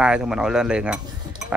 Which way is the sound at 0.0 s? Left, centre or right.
Centre.